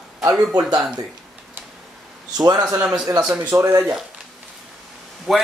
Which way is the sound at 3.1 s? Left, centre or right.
Right.